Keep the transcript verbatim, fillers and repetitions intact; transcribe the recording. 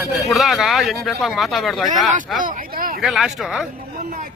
ಕುಡ್ದಾಗ ಹೆಂಗ್ ಬೇಕೋ ಹಂಗ್ ಮಾತಾಡ್ಬಾರ್ದು, ಆಯ್ತಾ? ಇದೇ ಲಾಸ್ಟ್.